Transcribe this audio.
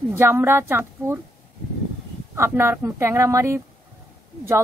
জামড়া, চাঁদপুর, আপনার ট্যাংরামারি, জল।